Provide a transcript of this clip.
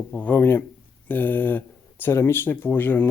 Po wełnie ceramicznej położyłem.